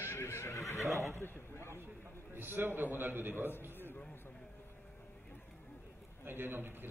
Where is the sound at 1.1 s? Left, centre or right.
Left.